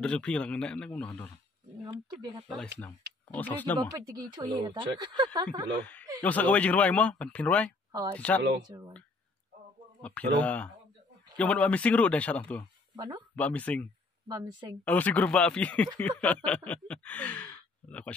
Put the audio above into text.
Dur jong phi rang ne kumno dur? Ngam tip ïa kata. 3 snem. Oh, 4 snem mo. Peit te ki ithuh ïa kata. Check. Hello. Ïoh sa kawei jingrwai mo, ban phin rwai. Hooid. Chat. Hello. Ma phi ra. Ïoh ban Ba Mising ruh dang shat tu. Bano? Ba Mising. Ba Mising. Alo si group ba phi. La kwah.